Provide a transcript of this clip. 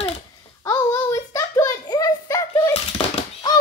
Oh, it's stuck to it! It has stuck to it! Oh!